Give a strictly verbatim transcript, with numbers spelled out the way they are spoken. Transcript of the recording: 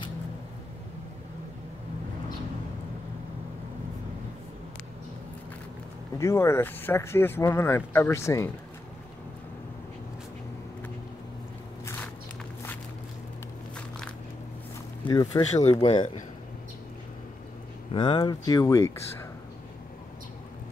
You are the sexiest woman I've ever seen. You officially win. Not a few weeks.